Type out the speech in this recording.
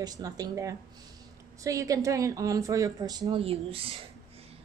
There's nothing there. So you can turn it on for your personal use.